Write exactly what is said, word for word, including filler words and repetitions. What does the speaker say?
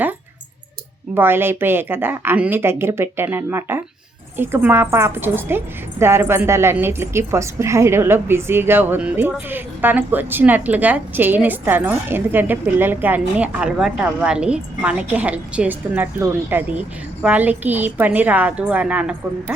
Boil అయిపోయాయి కదా, అన్నీ దగ్గర పెట్టాను అనమాట. ఇక మా పాప చూస్తే దారబంధాలన్నిటికీ పసుపు రాయడంలో బిజీగా ఉంది. తనకు వచ్చినట్లుగా చేయనిస్తాను, ఎందుకంటే పిల్లలకి అన్నీ అలవాటు అవ్వాలి, మనకి హెల్ప్ చేస్తున్నట్లు ఉంటుంది. వాళ్ళకి ఈ పని రాదు అని అనుకుంటా.